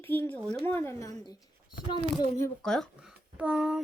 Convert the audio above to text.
비행기 얼마나 날라는지 실험 좀 해볼까요? 빰.